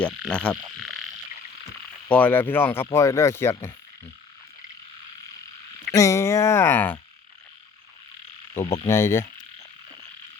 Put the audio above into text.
ขียดนะครับ ปล่อยแล้วพี่น้องครับปล่อยแล้วเขียดเนี่ย ตัวบักใหญ่เด้